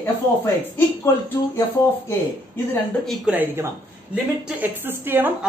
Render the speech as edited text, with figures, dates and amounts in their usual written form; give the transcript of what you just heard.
F of x equal to f of a, ഇത് രണ്ടും equal ആയിരിക്കണം. ലിമിറ്റ് exist ചെയ്യണം.